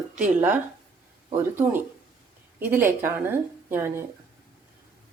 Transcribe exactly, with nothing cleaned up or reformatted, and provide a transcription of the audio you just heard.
വൃത്തിയുള്ള ഒരു തുണി. ഇതിലേക്കാണ് ഞാൻ.